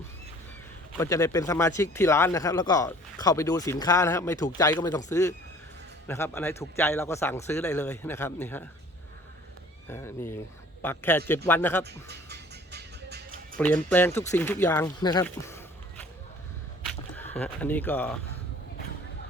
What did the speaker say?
ก็จะได้เป็นสมาชิกที่ร้านนะครับ แล้วก็เข้าไปดูสินค้านะครับ ไม่ถูกใจก็ไม่ต้องซื้อ นะครับอันไหนถูกใจเราก็สั่งซื้อได้เลยนะครับนี่ฮะ นี่ปักแค่7 วันนะครับ เปลี่ยนแปลงทุกสิ่งทุกอย่างนะครับ อันนี้ก็